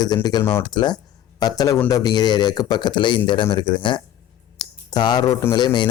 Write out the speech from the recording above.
திண்டுக்கல் மாவட்டத்தில் வத்தலகுண்டு அப்படிங்கிற ஏரியாவுக்கு பக்கத்தில் இந்த இடம் இருக்குதுங்க. தார் ரோட்டு மேலே மெயினாக.